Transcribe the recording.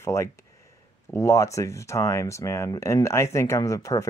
For like lots of times, man. And I think I'm the perfect